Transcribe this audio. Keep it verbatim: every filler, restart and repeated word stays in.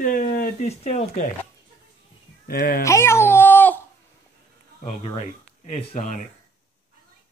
Uh, this Tails guy. Yeah. Hello! Oh, great. It's Sonic.